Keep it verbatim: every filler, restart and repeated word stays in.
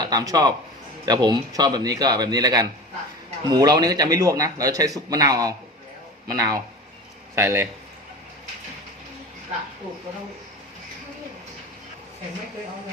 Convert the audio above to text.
ตามชอบ แต่ผมชอบแบบนี้ก็แบบนี้แล้วกัน หมูเราเนี่ยก็จะไม่ลวกนะ เราจะใช้สุกมะนาวเอา มะนาว ใส่เลย แต่ไม่เคยเอา